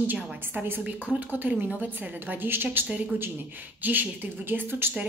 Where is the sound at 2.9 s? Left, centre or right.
Right.